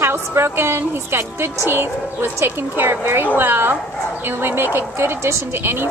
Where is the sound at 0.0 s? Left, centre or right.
Right.